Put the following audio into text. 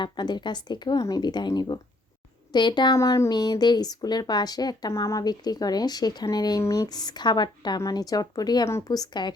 আপনাদের কাছ থেকেও আমি বিদায় নিব। তো এটা আমার মেয়েদের স্কুলের পাশে একটা মামা বিক্রি করে, সেখানের এই মিক্স খাবারটা মানে চটপটি এবং ফুচকা।